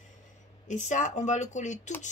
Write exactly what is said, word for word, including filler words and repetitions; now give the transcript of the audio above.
Et ça, on va le coller tout de